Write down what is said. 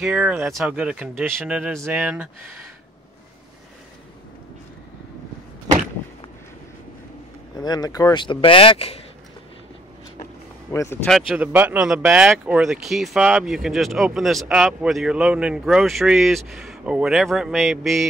Here, that's how good a condition it is in. And then, of course, the back. With the touch of the button on the back or the key fob, you can just open this up, whether you're loading in groceries or whatever it may be.